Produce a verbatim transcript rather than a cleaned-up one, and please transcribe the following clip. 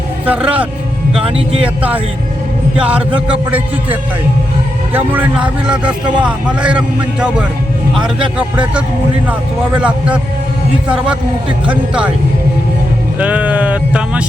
सर्रास गाणी जी येत आहेत ती अर्ध कपड्याचीच येत आहेत. त्यामुळे नावीला दस्तवा आम्हालाही रंगमंचावर अर्ध्या कपड्यातच मुली नाचवावे लागतात. ही सर्वात मोठी खंत आहे. अ, तमाशा.